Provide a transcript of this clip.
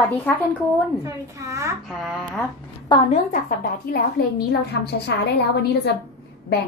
วัสดีครับท่านคุณ สวัสดีครับ ครับ ต่อเนื่องจากสัปดาห์ที่แล้วเพลงนี้เราทำช้าๆได้แล้ว วันนี้เราจะแบ่ง